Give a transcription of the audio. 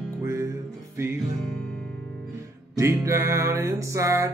With a feeling deep down inside.